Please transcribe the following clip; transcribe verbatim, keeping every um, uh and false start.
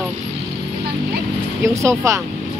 Yung sofa.